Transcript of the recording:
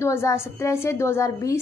2017 से 2020।